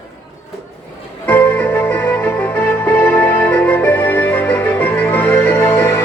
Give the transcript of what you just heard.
(no speech)